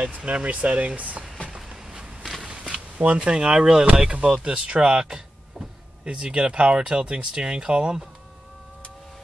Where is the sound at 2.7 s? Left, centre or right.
Right.